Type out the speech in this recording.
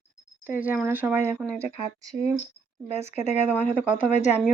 তো এই যে আমরা সবাই এখন এই যে খাচ্ছি, ব্যাস খেতে খেতে তোমার সাথে কথা হবে যে আমিও।